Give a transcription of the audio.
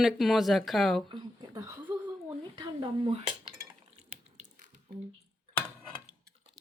অনেক মজা, খাও। অনেক ঠান্ডা আম্মু।